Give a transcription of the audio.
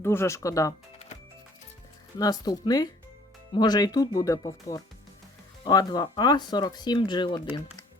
Дуже шкода. Наступний. Може, і тут буде повтор. А2А 47G1.